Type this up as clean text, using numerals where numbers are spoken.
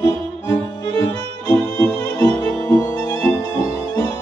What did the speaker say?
(no speech)